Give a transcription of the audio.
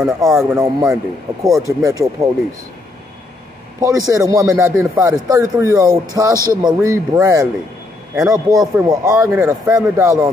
An argument on Monday, according to Metro Police. Police said a woman identified as 33-year-old Tasha Marie Bradley and her boyfriend were arguing at a Family Dollar on